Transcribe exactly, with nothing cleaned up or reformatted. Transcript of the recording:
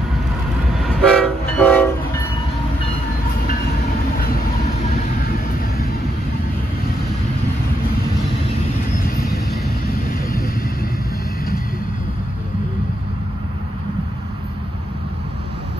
(no speech)